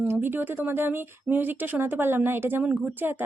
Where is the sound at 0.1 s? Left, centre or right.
Right.